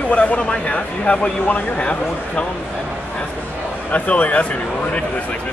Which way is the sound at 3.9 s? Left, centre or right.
Left.